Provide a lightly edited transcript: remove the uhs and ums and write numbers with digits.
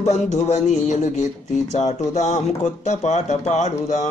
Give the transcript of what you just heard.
బంధువని ఎలుగెత్తి చాటుదాం, కొత్త పాట పాడుదాం.